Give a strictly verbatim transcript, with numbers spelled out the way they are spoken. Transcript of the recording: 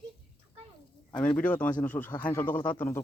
আমি ভিডিও করতে পারছি না, হাইন শব্দ করলে তার।